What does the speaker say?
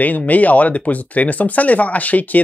Treino, meia hora depois do treino. Você não precisa levar a shakeira.